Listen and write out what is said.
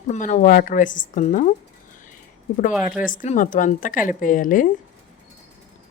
ఇప్పుడు మనం వాటర్ వేసేసుకుందాం. ఇప్పుడు వాటర్ వేసుకుని మొత్తం అంతా కలిపేయాలి.